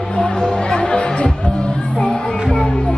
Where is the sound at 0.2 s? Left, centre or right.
Left.